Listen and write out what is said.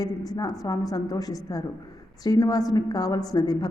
నివేదించినా స్వామి సంతోషిస్తారు. శ్రీనివాసునికి కావలసినది.